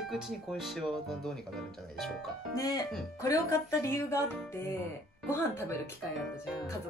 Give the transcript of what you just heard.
うちにこういうシワはどうにかなるんじゃないでしょうか。ね、これを買った理由があって、ご飯食べる機会あったじゃん。家族。